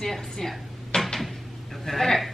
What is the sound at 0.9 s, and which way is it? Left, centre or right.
Cupboard open or close, centre.